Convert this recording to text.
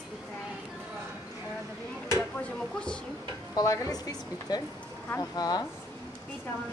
Da bi mogli da pođemo kući. Polagali ste ispite? Aha. Pitala.